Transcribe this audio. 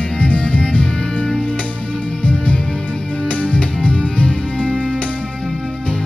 (no speech)